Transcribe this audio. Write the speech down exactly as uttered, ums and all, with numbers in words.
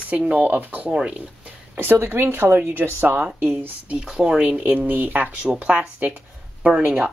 Signal of chlorine. So the green color you just saw is the chlorine in the actual plastic burning up.